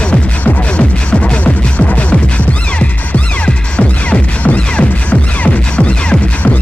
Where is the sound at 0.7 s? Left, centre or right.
Left.